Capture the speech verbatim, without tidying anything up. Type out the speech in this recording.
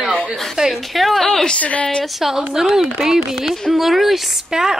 But Caroline oh, yesterday I saw a little baby and literally spat.